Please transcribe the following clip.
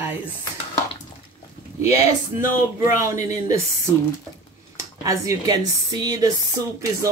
Guys, yes, no browning in the soup. As you can see, the soup is